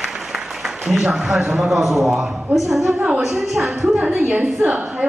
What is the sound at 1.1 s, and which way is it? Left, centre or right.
A man's voice, centre.